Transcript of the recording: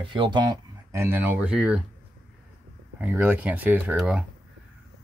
Fuel pump, and then over here, you really can't see this very well.